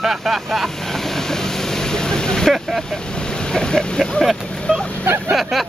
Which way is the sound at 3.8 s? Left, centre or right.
Centre.